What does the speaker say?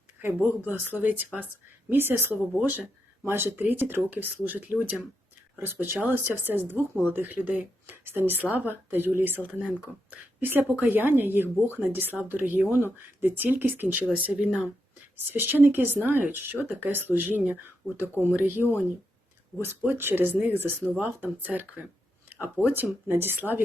Хай Бог благословить вас. Місія Слово Боже майже 30 років служить людям. Розпочалося все з двох молодих людей – Станіслава та Юлії Салтаненко. Після покаяння їх Бог надіслав до регіону, де тільки скінчилася війна. Священики знають, що таке служіння у такому регіоні. Господь через них заснував там церкви, а потім надіслав.